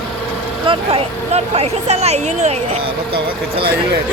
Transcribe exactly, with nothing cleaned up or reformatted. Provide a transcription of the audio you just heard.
รถข่อยรถข่อยคือสไลด์อยู่เลย อ่ารถเจ้าก็ขึ้นสไลด์เรื่อย